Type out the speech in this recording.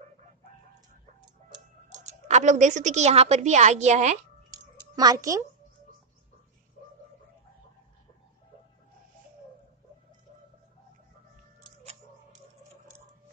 आप लोग देख सकते हैं कि यहाँ पर भी आ गया है मार्किंग।